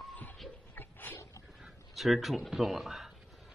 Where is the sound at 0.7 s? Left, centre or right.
Left.